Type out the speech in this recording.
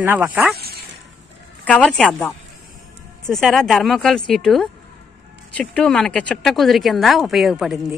ఒక కవర్ చేద్దాం. చూసారా, థర్మోకోల్ షీటు చుట్టూ మనకి చుట్ట కుదురు కింద ఉపయోగపడింది.